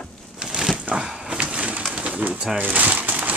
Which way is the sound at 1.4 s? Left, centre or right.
Right.